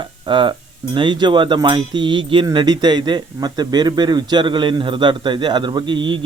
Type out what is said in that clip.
ನೈಜವಾದ ಮಾಹಿತಿ ಈಗೇನು ನಡೀತಾ ಇದೆ ಮತ್ತು ಬೇರೆ ಬೇರೆ ವಿಚಾರಗಳೇನು ಹರಿದಾಡ್ತಾ ಇದೆ, ಅದ್ರ ಬಗ್ಗೆ ಈಗ.